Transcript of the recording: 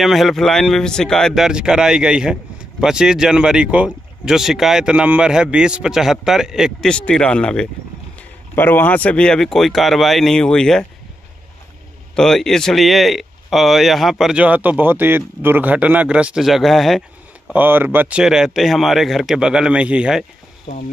Helpline में भी शिकायत दर्ज कराई गई है 25 जनवरी को, जो शिकायत नंबर है 20753193, पर वहाँ से भी अभी कोई कार्रवाई नहीं हुई है। तो इसलिए यहाँ पर जो है तो बहुत ही दुर्घटनाग्रस्त जगह है और बच्चे रहते हैं, हमारे घर के बगल में ही है।